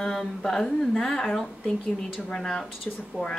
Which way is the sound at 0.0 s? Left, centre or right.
Centre.